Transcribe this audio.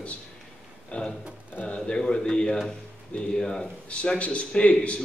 There were the sexist pigs.